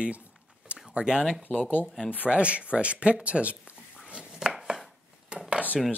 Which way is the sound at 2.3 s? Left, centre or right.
Right.